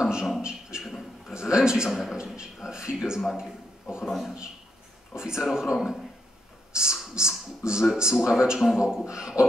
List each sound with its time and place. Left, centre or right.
0.0 s a sound: centre
1.3 s a man's voice: centre
1.9 s a man's voice: centre
2.1 s a sound: centre
4.0 s a man's voice: centre
5.1 s a man's voice: centre